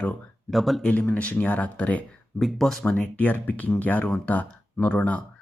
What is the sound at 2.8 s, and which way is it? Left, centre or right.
Speech, left.